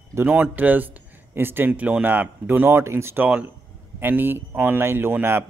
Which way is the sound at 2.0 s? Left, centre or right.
Right.